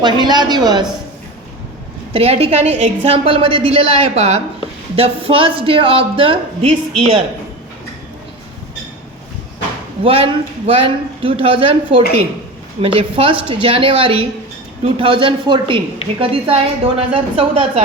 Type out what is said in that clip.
पहिला दिवस. तर या ठिकाणी एक्झाम्पलमध्ये दिलेलं आहे पहा, the first day of this year, 1/1/2014, म्हणजे 1 जानेवारी 2014. हे कधीचं आहे? 2014चं.